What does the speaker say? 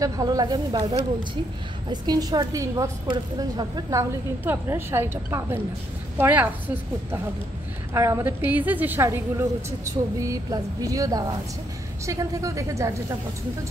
ভালো লাগে, আমি বারবার বলছি, স্ক্রিনশট দিয়ে ইনবক্স করে ফেলুন ঝটপট, না হলে কিন্তু আপনারা শাড়িটা পাবেন না, পরে আফসোস করতে হবে। আর আমাদের পেজে যে শাড়িগুলো হচ্ছে ছবি প্লাস ভিডিও দেওয়া আছে, সেখান থেকেও দেখে যার যেটা পছন্দ।